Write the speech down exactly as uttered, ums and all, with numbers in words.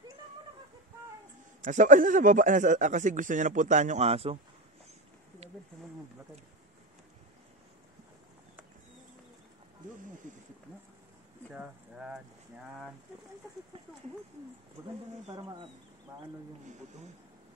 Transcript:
Nasa, ay, nasa baba, nasa, ah, kasi gusto niya na puntahan yung aso. Isa, yan, yan. Maganda nga yun para ma maano yung buto.